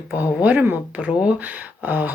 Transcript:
Поговоримо про